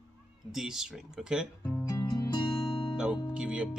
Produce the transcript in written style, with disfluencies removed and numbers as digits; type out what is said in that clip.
D string, okay? That will give you a